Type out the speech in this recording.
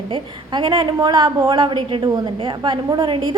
അങ്ങനെ അനുമോൾ ആ ബോൾ അവിടെ ഇട്ടിട്ട് പോകുന്നുണ്ട്. അപ്പോൾ അനുമോൾ പറയുന്നുണ്ട്, ഇത്